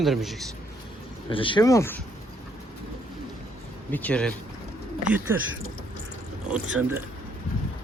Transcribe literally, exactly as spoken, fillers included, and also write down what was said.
Göndermeyeceksin. Öyle şey mi olur? Bir kere yeter. O sen de.